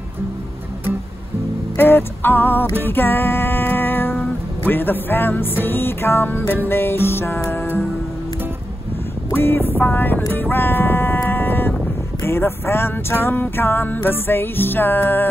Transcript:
It all began with a fancy combination. We finally ran in a phantom conversation.